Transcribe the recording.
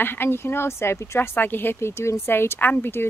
And you can also be dressed like a hippie doing sage and be doing